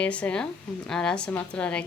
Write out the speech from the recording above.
গেছে গা, আর আছে মাত্র আর এক।